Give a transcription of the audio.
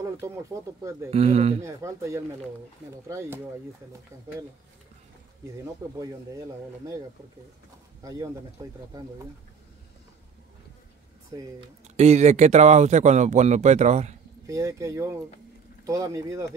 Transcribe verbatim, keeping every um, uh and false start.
Le tomo el foto pues de qué es lo que me hace falta y él me lo, me lo trae y yo allí se lo cancelo. Y si no, pues voy donde él a Omega, porque ahí es donde me estoy tratando yo. Sí. ¿Y de qué trabaja usted cuando, cuando puede trabajar? Fíjese que yo toda mi vida.